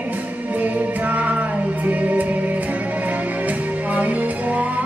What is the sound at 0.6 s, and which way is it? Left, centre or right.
Music, right.